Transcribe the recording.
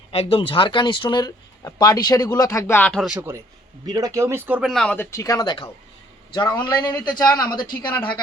একদম ঝাড়খান্ড স্টোনের পাটি শাড়িগুলো থাকবে 1800 করে। ভিডিওটা কেউ মিস করবেন না। আমাদের ঠিকানা দেখাও, যারা অনলাইনে নিতে চান আমাদের ঠিকানা ঢাকা।